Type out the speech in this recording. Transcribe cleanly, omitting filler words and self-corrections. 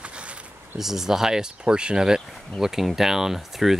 This is the highest portion of it, looking down through